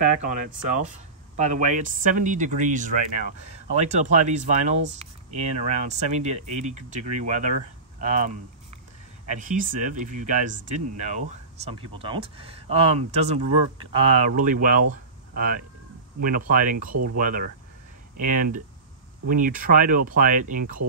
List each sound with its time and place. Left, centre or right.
0.0 s speech: centre
9.3 s speech: centre